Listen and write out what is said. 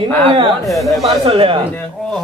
આ કોણ હે? પાર્સલ હે.